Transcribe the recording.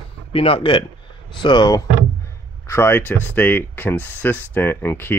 Be not good. So try to stay consistent and keep